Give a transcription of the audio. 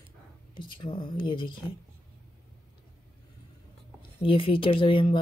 इसका ये देखिए, ये फीचर्स अभी हम।